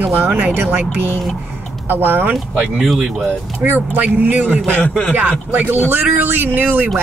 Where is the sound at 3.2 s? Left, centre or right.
Right.